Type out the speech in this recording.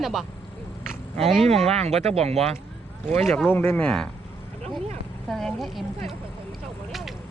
น่ะบ่ เอามีหมองว่างบ่จะบ่องบ่โอ้ยอยากลงได้แม่ แสดงแค่เอ็ม